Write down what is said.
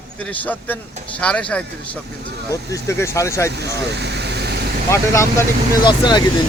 300 3750 কিনছি ভাই। 32 থেকে 3750। পাটের আমদানি কমে যাচ্ছে নাকি দিন?